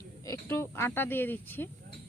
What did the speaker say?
একটু আটা দিয়ে দিচ্ছি।